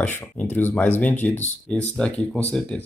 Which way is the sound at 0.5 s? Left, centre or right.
Left.